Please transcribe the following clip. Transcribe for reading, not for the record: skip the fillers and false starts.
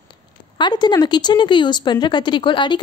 அடுத்து நம்ம கிச்சனுக்கு யூஸ் பண்ணுற கத்திரிக்கோல். அடிக்கடி